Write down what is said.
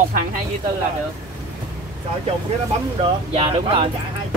Một thằng 2 duy tư là được. Sợ trùng cái nó bấm không được. Dạ đúng rồi.